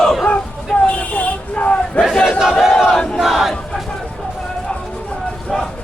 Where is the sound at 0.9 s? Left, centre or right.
Left.